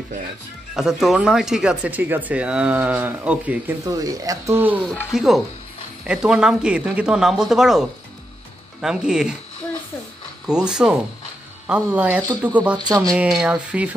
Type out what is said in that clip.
আচ্ছা তোর না হয় ঠিক আছে, ঠিক আছে, ওকে, কিন্তু এত কি গো, এ তোমার নাম কি? তুমি কি তোমার নাম বলতে পারো? নাম কি? কুলসুম। আল্লাহ, এতটুকু বাচ্চা মেয়ে আর ফ্রি।